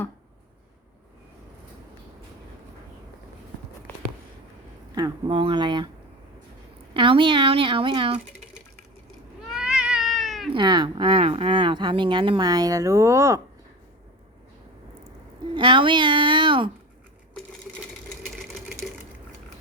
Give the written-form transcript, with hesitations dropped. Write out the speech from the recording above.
อ้าวมองอะไรอ่ะ เอาไม่เอาเนี่ยเอาไม่เอา อ้าวอ้าวอ้าวทำอย่างนั้นทำไมล่ะลูก เอาไม่เอา